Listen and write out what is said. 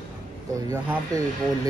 तो यहाँ पे वो।